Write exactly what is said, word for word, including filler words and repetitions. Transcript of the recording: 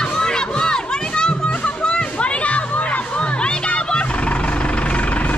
মোৰ সপোন, মৰিগাঁও মোৰ সপোন, মৰিগাঁও মোৰ সপোন, মৰিগাঁও মোৰ।